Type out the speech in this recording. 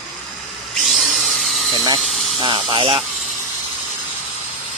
เห็นไหมไปละ